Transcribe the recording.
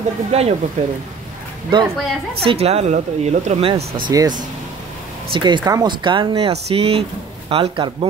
Del cumpleaños, pues, pero... Se puede hacer, sí, claro, el otro, y el otro mes, así es. Así que estamos carne así al carbón.